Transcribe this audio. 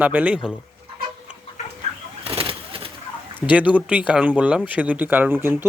না পেলেই হলো। যে দুটি কারণ বললাম সে দুটি কারণ কিন্তু।